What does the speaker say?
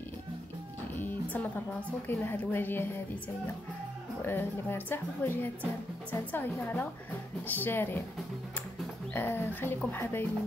يتصنت راسو. كاينه هاد الواجهة هذه حتى هي اللي بغى يرتاح، والواجهه الثالثة هي على الشارع. خليكم حبايبي.